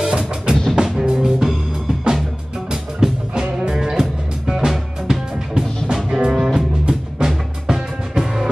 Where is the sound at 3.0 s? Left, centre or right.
Centre.